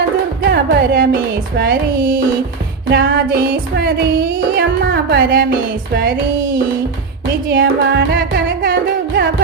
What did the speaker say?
Durga Parameshwari Rajeshwari అమ్మ పరమేశ్వరి, విజయవాడ కనక దుర్గా.